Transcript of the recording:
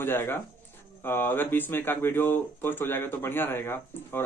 हो जाएगा। अगर बीच में एक आध वीडियो पोस्ट हो जाएगा तो बढ़िया रहेगा। और।